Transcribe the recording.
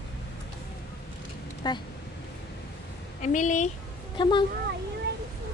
ไป Emily, come on.